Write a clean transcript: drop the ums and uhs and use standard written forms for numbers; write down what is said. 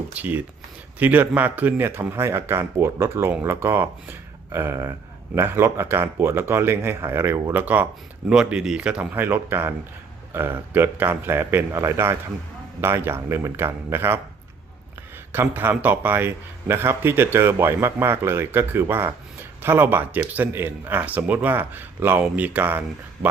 บฉีดที่เลือดมากขึ้นเนี่ยทำให้อาการปวดลดลงแล้วก็ นะลดอาการปวดแล้วก็เร่งให้หายเร็ว แล้วก็นวดดีๆ ก็ทำให้ลดการ เกิดการแผลเป็นอะไรได้ทำได้อย่างหนึ่งเหมือนกันนะครับ คำถามต่อไปนะครับที่จะเจอบ่อยมากๆเลยก็คือว่าถ้าเราบาดเจ็บเส้นเอ็นสมมุติว่าเรามีการบาด